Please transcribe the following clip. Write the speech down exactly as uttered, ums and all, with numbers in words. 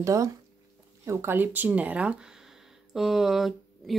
Eucalipt cinera. Uh,